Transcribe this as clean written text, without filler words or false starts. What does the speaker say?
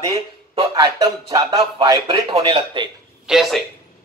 तो एटम ज्यादा वाइब्रेट होने लगते। जैसे।